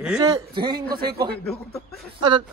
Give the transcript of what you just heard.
全員が正解。どういうこと？あ。